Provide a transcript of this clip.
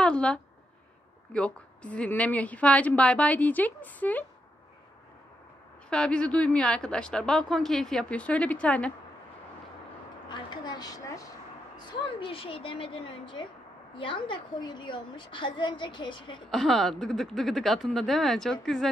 Allah. Yok, bizi dinlemiyor. Hifacığım bay bay diyecek misin? Hifa bizi duymuyor arkadaşlar. Balkon keyfi yapıyor. Söyle bir tane. Arkadaşlar son bir şey demeden önce yan da koyuluyormuş. Az önce keşfettim. Aha, dık dık dık dık atında değil mi? Çok güzel.